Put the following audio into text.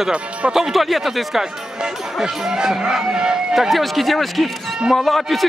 Потом в туалет надо искать. Так, девочки, девочки, мала аппетит.